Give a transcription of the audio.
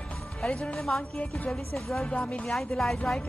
परिजनों ने मांग की है कि जल्दी से जल्द हमें न्याय दिलाया जाए।